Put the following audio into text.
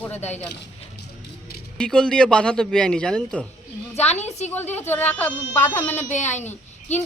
করে দেয় যেন। শিকল দিয়ে বাঁধা তো বেআইনি, জানেন তো? জানি শিকল দিয়ে রাখা বাধা মানে বেআইনি, কিন্তু।